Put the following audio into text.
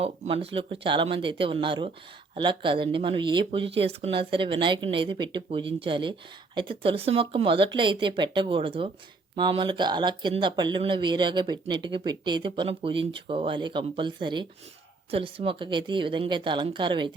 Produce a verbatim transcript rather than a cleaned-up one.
మనుషులు కూడా చాలామంది అయితే ఉన్నారు. అలా కాదండి, మనం ఏ పూజ చేసుకున్నా సరే వినాయకుడిని అయితే పెట్టి పూజించాలి. అయితే తులసి మొక్క మొదట్లో అయితే పెట్టకూడదు. మామూలుగా అలా కింద పళ్ళెంలో వేరేగా పెట్టినట్టుగా పెట్టి అయితే మనం పూజించుకోవాలి కంపల్సరీ. తులసి మొక్కకైతే ఈ విధంగా అయితే అలంకారం అయితే.